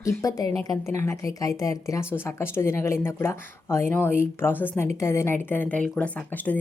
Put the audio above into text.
22ನೇ ಕಂತಿನ ಹಣಕ್ಕಾಗಿ ಕಾಯ್ತಾ ಇರ್ತೀರಾ. ಸೊ ಸಾಕಷ್ಟು ದಿನಗಳಿಂದ ಕೂಡ ಏನೋ ಈಗ ಪ್ರಾಸೆಸ್ ನಡೀತಾ ಇದೆ, ನಡೀತಾ ಇದೆ ಅಂತ ಹೇಳಿ ಕೂಡ ಸಾಕಷ್ಟು.